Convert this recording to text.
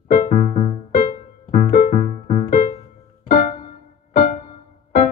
(no speech)